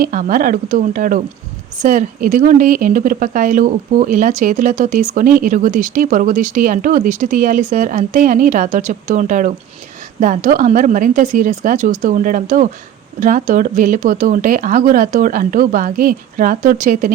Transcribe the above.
అమర్ అడుగుతూ ఉంటాడు. సార్ ఇదిగోండి ఎండుమిరపకాయలు, ఉప్పు ఇలా చేతులతో తీసుకొని ఇరుగు దిష్టి పొరుగు దిష్టి అంటూ దిష్టి తీయాలి సార్ అంతే అని రాథోడ్ చెప్తూ ఉంటాడు. దాంతో అమర్ మరింత సీరియస్గా చూస్తూ ఉండడంతో రాథోడ్ వెళ్ళిపోతూ ఉంటే ఆగు రాథోడ్ అంటూ బాగి రాథోడ్ చేతిని